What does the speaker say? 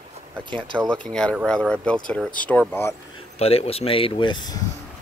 I can't tell looking at it, rather I built it or it's store-bought, but it was made with